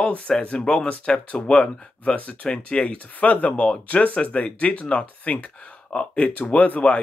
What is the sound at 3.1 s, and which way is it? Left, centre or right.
Speech, left.